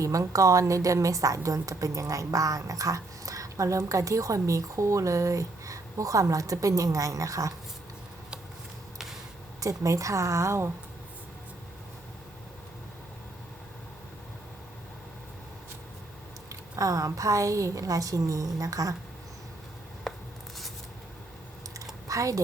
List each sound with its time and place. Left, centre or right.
0.0 s a woman's voice: right
9.6 s a woman's voice: right
16.7 s a woman's voice: right
22.0 s a sound: right